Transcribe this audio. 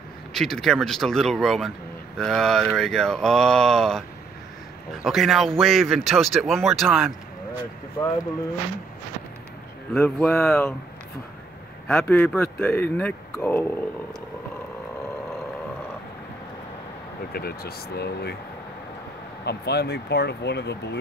Cheat to the camera just a little, Roman. There we go. Oh. Okay, now wave and toast it one more time. All right, goodbye, balloon. Live well. Happy birthday, Nicole. Look at it just slowly. I'm finally part of one of the balloons.